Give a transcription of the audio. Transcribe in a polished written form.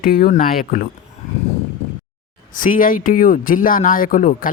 నాయకులు. సిఐటియు జిల్లా నాయకులు.